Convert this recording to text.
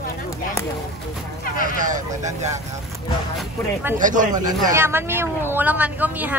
ใช่เหมือนนันยางครับ มัน ใช้โทนเหมือนนันยาง เนี่ยมันมีหูแล้วมันก็มีห